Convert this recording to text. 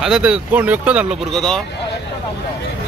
आतां ते कोण एकटो जाल्लो भुरगो तो?